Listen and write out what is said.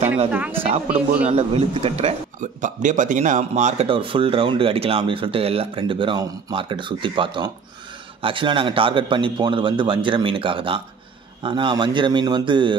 தாங்காது. சாப்பிடும்போது நல்லா வெளுத்து கட்டுற. அப்படியே பார்த்தீங்கன்னா மார்க்கெட்டை ஒரு ஃபுல் ரவுண்டு அடிக்கலாம் அப்படின்னு சொல்லிட்டு எல்லாம் ரெண்டு பேரும் மார்க்கெட்டை சுற்றி பார்த்தோம். ஆக்சுவலாக நாங்கள் டார்கெட் பண்ணி போனது வந்து வஞ்சிர மீனுக்காக தான். ஆனால் வஞ்சிர மீன் வந்து